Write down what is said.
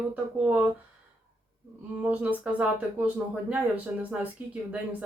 Отако, можна сказати, кожного дня, я вже не знаю, скільки в день.